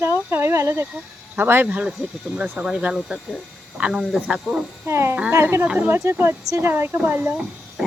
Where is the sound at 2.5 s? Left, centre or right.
Centre.